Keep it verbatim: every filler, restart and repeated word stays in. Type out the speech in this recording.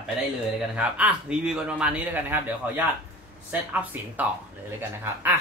ไปได้เลยเลยกันนะครับ อ่ะ รีวิวกันประมาณนี้แล้วกันนะครับ เดี๋ยวขออนุญาต set up เสียงต่อเลยเลยกันนะครับ อ่ะ